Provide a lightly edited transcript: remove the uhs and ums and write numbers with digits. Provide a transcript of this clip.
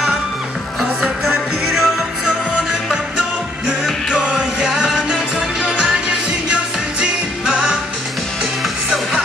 어색할 필요 없어. 오늘 밤 노는 거야. 나 전혀 아니야. 신경 쓰지 마. So hot.